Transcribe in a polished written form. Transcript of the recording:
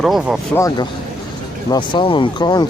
Kolorowa flaga na samym końcu.